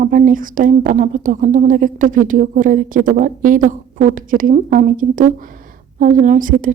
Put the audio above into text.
আবার next time বানাবো, তখন তোমাদেরকে একটা ভিডিও করে দেখিয়ে দেবো। আর এই দেখো ফুড ক্রিম, আমি কিন্তু ভাবছিলাম শীতের।